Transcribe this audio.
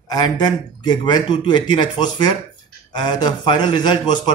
And then went to 18 atmosphere. The final result was.